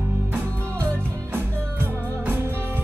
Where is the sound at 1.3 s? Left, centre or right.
Right.